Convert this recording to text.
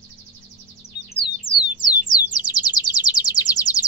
(no speech)